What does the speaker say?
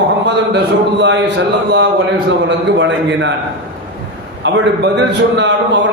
முஹம்மது ரசூலுல்லாஹி ஸல்லல்லாஹு அலைஹி வஸல்லம் அவர்களுக்கு வழங்கினான். அப்படி பதில் சொன்னாலும் அவர்.